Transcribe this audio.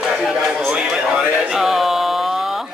Oh.